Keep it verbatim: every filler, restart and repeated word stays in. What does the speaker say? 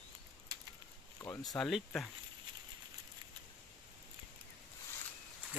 Con salita.